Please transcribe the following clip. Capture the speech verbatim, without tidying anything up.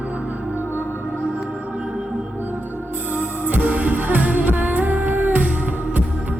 ที่ผ่านมา